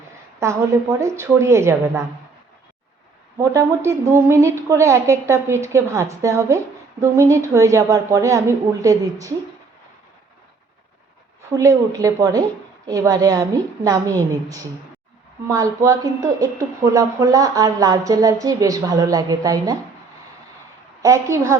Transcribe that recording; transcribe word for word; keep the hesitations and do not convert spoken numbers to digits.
তাহলে পরে ছড়িয়ে যাবে না। মোটামুটি দু মিনিট করে এক একটা পিঠকে ভাজতে হবে। দু মিনিট হয়ে যাবার পরে আমি উল্টে দিচ্ছি। ফুলে উঠলে পরে এবারে আমি নামিয়ে নিচ্ছি। মালপোয়া কিন্তু একটু ফোলা ফোলা আর লালচে লালচে বেশ ভালো লাগে, তাই না? একইভাবে।